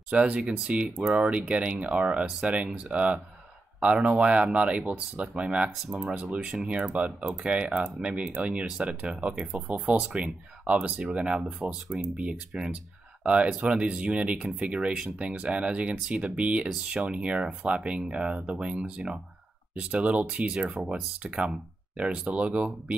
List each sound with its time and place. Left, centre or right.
0.1 s speech: right